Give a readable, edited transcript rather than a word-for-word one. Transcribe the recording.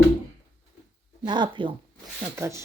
Ne yapıyorsun Natasha?